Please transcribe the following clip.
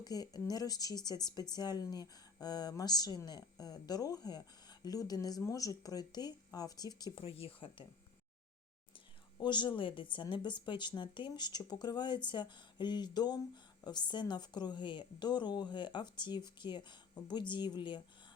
Поки не розчистять спеціальні машини дороги, люди не зможуть пройти, а автівки проїхати. Ожеледиця небезпечна тим, що покривається льдом все навкруги – дороги, автівки, будівлі.